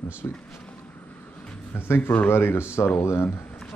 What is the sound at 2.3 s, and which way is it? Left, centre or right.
Speech, left.